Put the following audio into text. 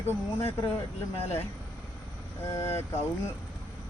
3 ഏക്കറിന് മേലെ കവുങ്ങ്.